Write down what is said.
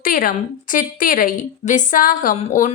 Uthiram, Chithirai, Visakam.